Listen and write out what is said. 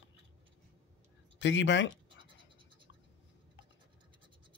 Piggy bank.